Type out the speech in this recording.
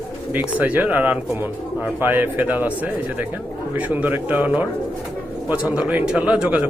Big সাইজের আর uncommon, আর পায়ে feather আছে। এই যে দেখেন, খুবই সুন্দর একটা নর। পছন্দ হলো ইনশাল্লাহ যোগাযোগ।